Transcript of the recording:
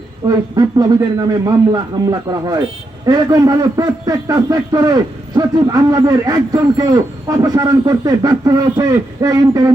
ওই বিপ্লবীদের নামে মামলা হামলা করা হয়। এরকম ভাবে প্রত্যেকটা সেক্টরে সচিব আমলাদের একজনকেও অপসারণ করতে ব্যর্থ হয়েছে এই ইন্টারিম।